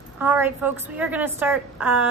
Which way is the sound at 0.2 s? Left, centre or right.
Centre.